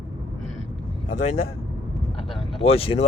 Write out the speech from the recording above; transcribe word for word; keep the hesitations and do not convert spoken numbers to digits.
ఉమ్. అర్థమైందా? అర్థమైంది. ఓ శనివారం.